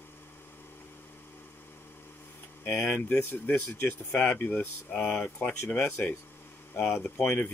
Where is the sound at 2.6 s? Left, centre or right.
Left.